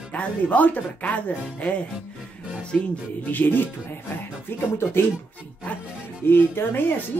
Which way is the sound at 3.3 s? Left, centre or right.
Left.